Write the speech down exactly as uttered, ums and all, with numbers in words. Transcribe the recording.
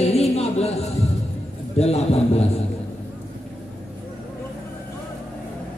Lima belas delapan belas.